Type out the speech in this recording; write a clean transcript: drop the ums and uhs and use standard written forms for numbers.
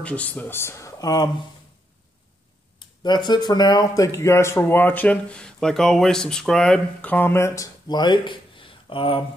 Purchase this. That's it for now. Thank you guys for watching. Like always, subscribe, comment, like.